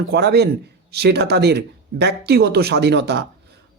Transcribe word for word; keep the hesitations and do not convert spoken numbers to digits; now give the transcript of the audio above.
করাবেন সেটা তাদের ব্যক্তিগত স্বাধীনতা।